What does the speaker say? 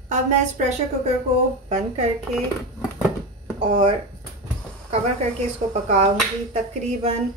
अब मैं इस प्रेशर कुकर को बंद करके और कवर करके इसको पकाऊंगी तकरीबन।